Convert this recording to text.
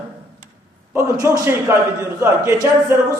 Bakın çok şey kaybediyoruz ha. Geçen sene bu